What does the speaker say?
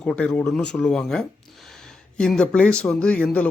கோட்டை ரோடுன்னு சொல்லுவாங்க. இந்த பிளேஸ் வந்து எந்த